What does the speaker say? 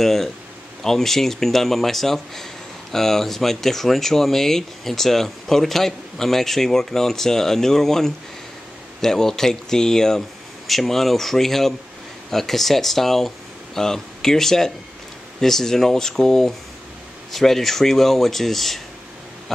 All the machining's been done by myself. This is my differential I made. It's a prototype. I'm actually working on a newer one that will take the Shimano Freehub cassette style gear set. This is an old school threaded freewheel, which is